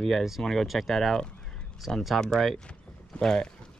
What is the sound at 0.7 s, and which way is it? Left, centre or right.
Speech, centre.